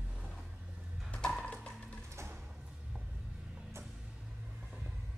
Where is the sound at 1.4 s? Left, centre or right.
Centre.